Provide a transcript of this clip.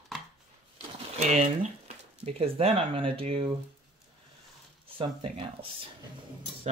in, because then I'm going to do something else. So.